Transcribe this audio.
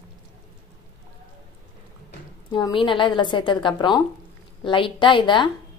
நம்ம மீனெல்லாம் இதில் சேர்த்ததுக்கப்புறம் லைட்டாக இதை